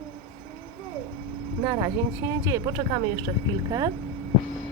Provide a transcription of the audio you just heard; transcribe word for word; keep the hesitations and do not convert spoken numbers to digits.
Na razie nic się nie dzieje. Poczekamy jeszcze chwilkę.